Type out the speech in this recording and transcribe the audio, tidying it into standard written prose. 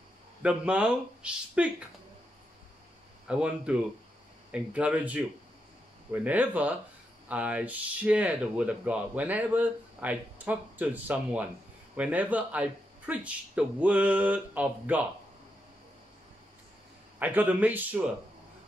The mouth speak. I want to encourage you. Whenever I share the word of God, whenever I talk to someone, whenever I preach the word of God, I got to make sure.